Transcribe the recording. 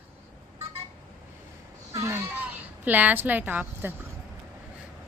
ఉండండి. Flash light ఆపుతా.